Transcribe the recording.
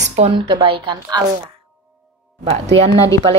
Respon kebaikan Allah. Ba'tu ianna dipale